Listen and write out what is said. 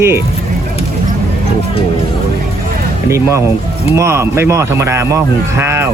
โอ้โห อันนี้หม้อหุงหม้อไม่หม้อธรรมดาหม้อหุงข้าว